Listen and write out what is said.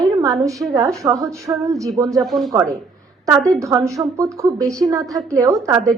মানুষেরা সহজ সরল জীবনযাপন করে। তাদের ধন সম্পদ খুব বেশি না থাকলেও তাদের।